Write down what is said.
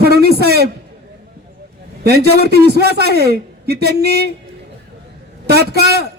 फडणवीस साहेब यांच्यावरती विश्वास आहे की त्यांनी तात्काळ.